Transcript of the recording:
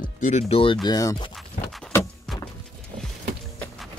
Through the door jamb.